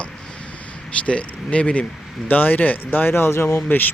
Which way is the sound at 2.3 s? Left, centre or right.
Left.